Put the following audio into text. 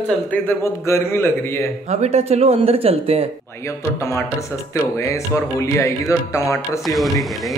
चलते, इधर बहुत गर्मी लग रही है। हाँ बेटा चलो अंदर चलते हैं। भाई अब तो टमाटर सस्ते हो गए हैं, इस बार होली आएगी तो टमाटर से होली खेलेंगे।